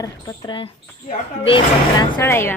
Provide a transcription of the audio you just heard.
પતરા, બે પતરા ચડાવ્યા.